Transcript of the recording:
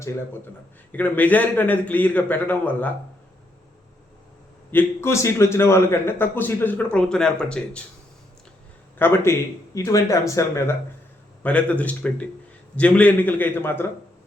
చేయలేకపోతున్నారు. ఇక్కడ మెజారిటీ అనేది క్లియర్గా పెట్టడం వల్ల ఎక్కువ సీట్లు వచ్చిన వాళ్ళకంటే తక్కువ సీట్లు వచ్చి కూడా ప్రభుత్వాన్ని ఏర్పాటు చేయొచ్చు. కాబట్టి ఇటువంటి అంశాల మీద మరింత దృష్టి పెట్టి జమిలీ ఎన్నికలకైతే మాత్రం.